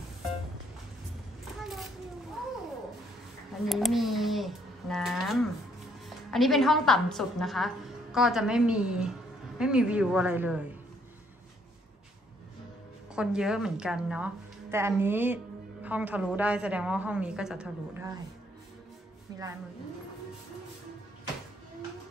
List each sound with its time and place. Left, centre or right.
1.6 s a sound: centre
3.6 s a woman's voice: centre
13.1 s a woman's voice: centre